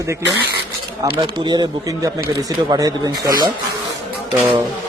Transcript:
দেখলেন, আমরা কুরিয়ারে বুকিং দিয়ে আপনাকে রিসিটও পাঠিয়ে দেবো ইনশাল্লাহ। তো।